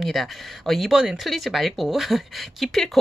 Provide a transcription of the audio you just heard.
이번엔 틀리지 말고 기필코.